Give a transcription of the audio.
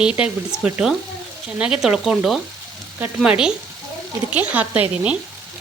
ನೀಟಾಗಿ ಬಿಡಿಸ್ಬಿಟ್ಟು ಚೆನ್ನಾಗಿ ತೊಳ್ಕೊಂಡು ಕಟ್ ಮಾಡಿ ಇದಕ್ಕೆ ಹಾಕ್ತಾಯಿದ್ದೀನಿ.